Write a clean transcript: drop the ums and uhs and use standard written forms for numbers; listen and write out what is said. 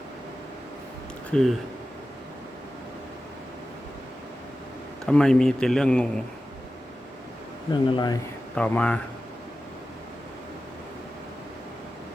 คือ ทำไมมีแต่เรื่องงู เรื่องอะไรต่อมา